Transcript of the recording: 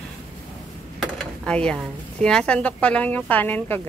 Ayan. Sinasandok pa lang yung kanin ko, guys.